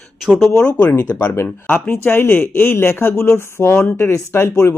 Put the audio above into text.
ছোট বড় করে নিতে পারবেন। আপনি চাইলে এই লেখাগুলোর ফন্টের স্টাইল পরিবর্তন।